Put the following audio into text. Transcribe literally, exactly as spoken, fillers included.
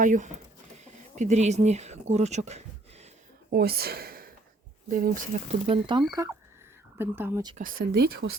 Під різні курочок. Ось. Дивимося, як тут бентамка. Бентамочка сидить, хвост.